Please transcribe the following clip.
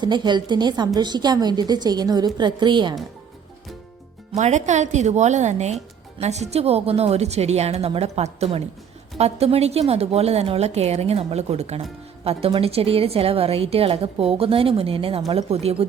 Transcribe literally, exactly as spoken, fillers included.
ഹെൽത്തിനെ സംരക്ഷിക്കാൻ വേണ്ടിയിട്ട് ചെയ്യുന്ന ഒരു പ്രക്രിയയാണ്. മഴക്കാലത്ത് ഇതുപോലെ തന്നെ നശിച്ചു പോകുന്ന ഒരു ചെടിയാണ് നമ്മുടെ പത്ത് മണി. പത്ത് മണിക്കും അതുപോലെ തന്നെയുള്ള കെയറിങ് നമ്മൾ കൊടുക്കണം. പത്ത് മണി ചെടിയുടെ ചില വെറൈറ്റികളൊക്കെ പോകുന്നതിന് മുന്നേ തന്നെ നമ്മൾ പുതിയ പുതിയ.